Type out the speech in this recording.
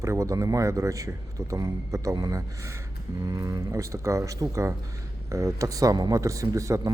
Привода немає, до речі, хто там питав мене. Ось така штука. Так само, метр 70 на.